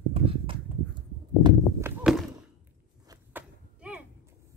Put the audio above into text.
Damn.